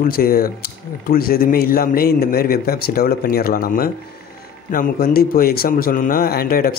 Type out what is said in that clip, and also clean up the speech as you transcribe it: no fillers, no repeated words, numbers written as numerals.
Tools எதுவுமே இல்லாமலே இந்த மாதிரி web apps develop பண்ணிடலாம். நமக்கு வந்து இப்போ எக்ஸாம்பிள் சொல்லணும்னா ஆண்ட்ராய்டு ஆப்ஸ்.